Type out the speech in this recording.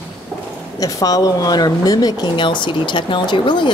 The follow-on or mimicking LCD technology. It really